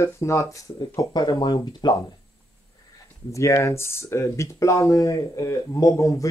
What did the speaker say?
Nad Copperem mają bitplany. Więc bitplany mogą